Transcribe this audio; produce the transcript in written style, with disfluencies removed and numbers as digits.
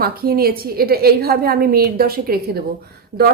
মাখিয়ে নিয়েছি। এটা এইভাবে আমি মিনিট 10 রেখে দেবো।